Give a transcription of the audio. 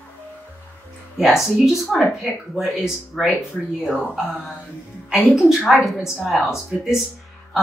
Yeah, so you just want to pick what is right for you. And you can try different styles, but this